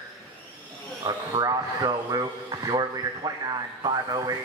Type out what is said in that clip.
Across the loop, your leader, 29.508.